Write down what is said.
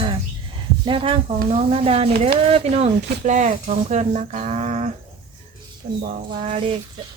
แนวทางของน้องนาดาเนี่ยเด้อพี่น้องคลิปแรกของเพิ่นนะคะ เพิ่นบอกว่าเลขจะ